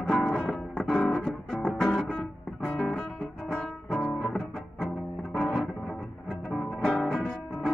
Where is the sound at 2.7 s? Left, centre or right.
Centre.